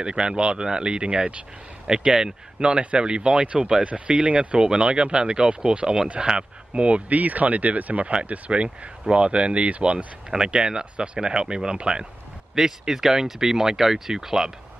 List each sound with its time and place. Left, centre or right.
0.0 s speech: right
2.6 s speech: right
4.6 s speech: right
7.1 s speech: right
8.5 s speech: right
10.3 s speech: right
12.5 s speech: centre